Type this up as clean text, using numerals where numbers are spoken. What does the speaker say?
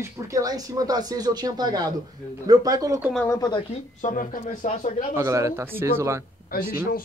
Porque lá em cima tá aceso, eu tinha apagado. Meu pai colocou uma lâmpada aqui, só pra ficar mais fácil a gravação. Ó, galera, tá aceso lá em cima. A gente não.